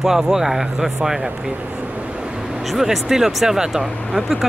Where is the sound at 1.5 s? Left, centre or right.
Right.